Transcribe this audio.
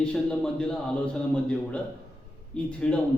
రిలేషన్ల మధ్యలో, ఆలోచనల మధ్య కూడా ఈ తేడా.